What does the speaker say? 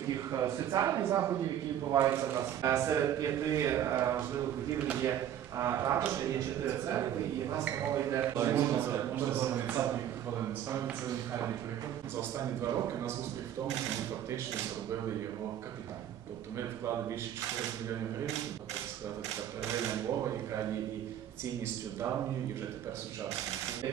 Таких соціальних заходів, які відбуваються у нас. Серед п'яти важливих будівель є ратуша, є чотири церкви, і в нас мова йде. Можна за кілька хвилин. Насправді це унікальний приклад. За останні 2 роки у нас успіх в тому, що ми фактично зробили його капітально. Тобто ми вклали більше 4 мільйонів гривень, тобто сказати, така перлина Львова, яка є і цінністю давньою, і вже тепер сучасною.